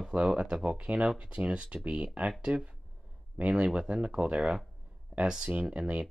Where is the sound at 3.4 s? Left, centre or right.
Right.